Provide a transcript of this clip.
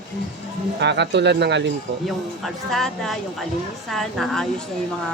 Katulad ng alin po? Yung kalsada, yung kalinisan, naayos niya yung mga